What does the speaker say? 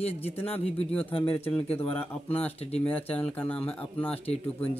ये जितना भी वीडियो था मेरे चैनल के द्वारा अपना स्टडी, मेरा चैनल का नाम है अपना स्टडी 2.0।